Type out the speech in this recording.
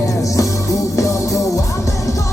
Uwiodło.